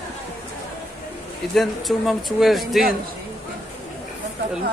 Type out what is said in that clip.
إذا نتوما متواجدين.